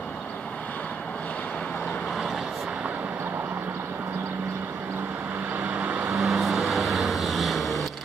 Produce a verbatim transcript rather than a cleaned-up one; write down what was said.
(no speech)